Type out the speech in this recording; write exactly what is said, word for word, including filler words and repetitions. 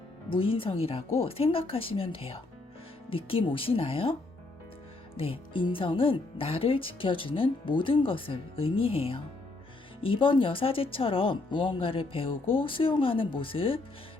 무인성이라고 생각하시면 돼요. 느낌 오시나요? 네, 인성은 나를 지켜주는 모든 것을 의미해요. 이번 여사제처럼 무언가를 배우고 수용하는 모습,